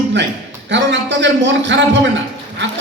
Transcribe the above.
নাই, কারণ আপনাদের মন খারাপ হবে না।